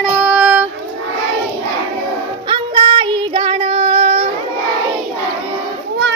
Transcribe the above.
अंगाई गाणं.